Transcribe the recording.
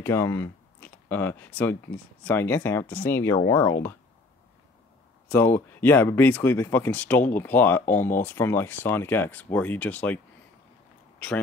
So I guess I have to save your world. So, yeah, but basically they fucking stole the plot almost from, like, Sonic X, where he just, like,